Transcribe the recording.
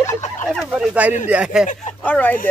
Everybody's hiding their hair. All right.